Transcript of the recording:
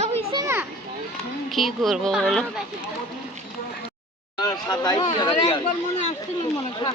কি করবো বলো? একবার মনে আসছিল মনে।